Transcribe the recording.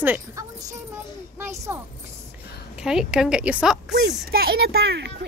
Isn't it? I want to show my socks. Okay, go and get your socks. Wait, they're in a bag.